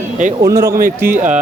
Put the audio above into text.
এই অন্যরকম একটি।